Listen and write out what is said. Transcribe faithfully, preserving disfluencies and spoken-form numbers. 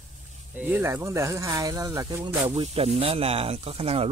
Với lại vấn đề thứ hai đó là cái vấn đề quy trình đó là có khả năng là.